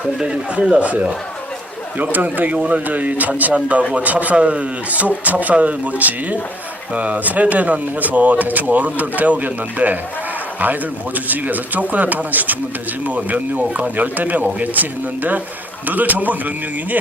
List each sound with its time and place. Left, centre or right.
0.6 s speech: right
2.1 s speech: right